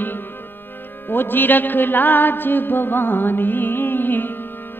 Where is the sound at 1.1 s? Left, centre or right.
Left.